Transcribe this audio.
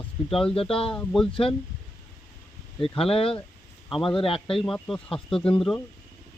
Hospital যেটা বলছেন, এখানে আমাদের একটাই মাত্র স্বাস্থ্যকেন্দ্র।